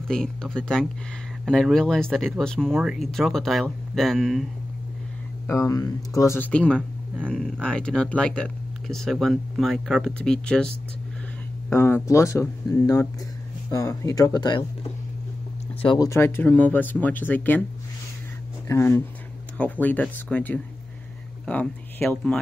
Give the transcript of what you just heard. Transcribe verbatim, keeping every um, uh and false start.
The of the tank, and I realized that it was more hydrocotyle than um, Glossostigma, and I do not like that because I want my carpet to be just uh, glosso, not uh, hydrocotyle. So I will try to remove as much as I can, and hopefully that's going to um, help my